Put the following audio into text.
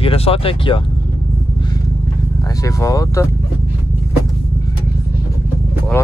Vira só até aqui, ó. Aí você volta. Coloca.